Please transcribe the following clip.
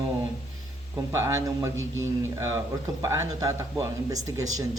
Kung paano magiging or kung paano tatakbo ang investigasyon.